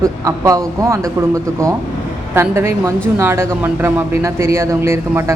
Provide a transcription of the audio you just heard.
அப்பாவுக்கும் அந்த குடும்பத்துக்கும். தண்டரை மஞ்சு நாடக மன்றம் அப்படின்னா தெரியாதவங்களே இருக்க மாட்டாங்க.